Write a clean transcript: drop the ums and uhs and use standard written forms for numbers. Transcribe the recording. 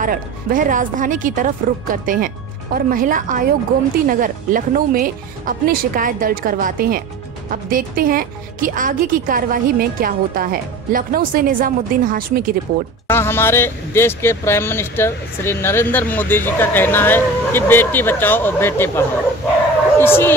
कारण वह राजधानी की तरफ रुख करते हैं और महिला आयोग गोमती नगर लखनऊ में अपनी शिकायत दर्ज करवाते हैं। अब देखते हैं कि आगे की कार्यवाही में क्या होता है। लखनऊ से निजामुद्दीन हाशमी की रिपोर्ट। हमारे देश के प्राइम मिनिस्टर श्री नरेंद्र मोदी जी का कहना है कि बेटी बचाओ और बेटी पढ़ाओ। इसी